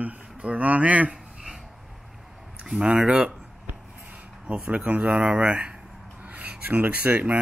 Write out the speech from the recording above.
Put it on here. Mount it up. Hopefully it comes out all right. It's gonna look sick, man.